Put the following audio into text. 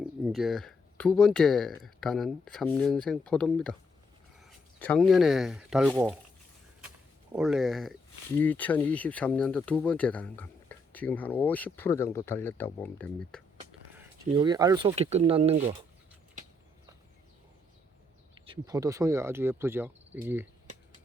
이제 두 번째 다는 3년생 포도입니다. 작년에 달고 원래 2023년도 두 번째 다는 겁니다. 지금 한 50% 정도 달렸다고 보면 됩니다. 지금 여기 알속기 끝났는 거. 지금 포도송이가 아주 예쁘죠. 여기.